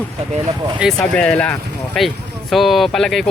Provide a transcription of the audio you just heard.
Isabela po. Isabela. Okay. So palagay ko